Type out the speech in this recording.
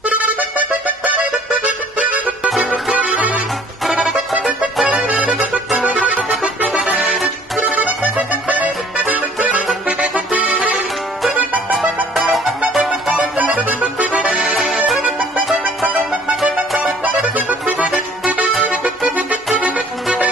(no speech)